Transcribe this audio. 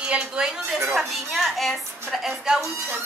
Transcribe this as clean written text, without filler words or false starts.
Y el dueño de esta viña es gaúcho, es